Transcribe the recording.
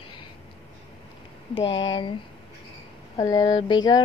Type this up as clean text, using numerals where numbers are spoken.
Then a little bigger